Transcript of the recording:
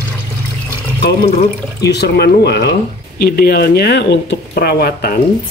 Kalau menurut user manual, idealnya untuk perawatan